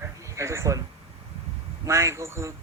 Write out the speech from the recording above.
นะทุกคน ไม่ก็คือ